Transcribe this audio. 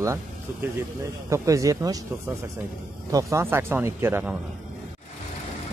Bilan 970 970 90 82. 90 82 raqami.